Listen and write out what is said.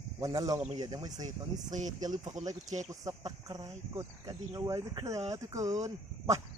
วันนั้นลองกับมังเอียดยังไม่เสร็จตอนนี้เสร็จอย่าลืมฝากกดไลค์กดแชร์กด subscribe กดกระดิ่งเอาไว้นะครับทุกคนไป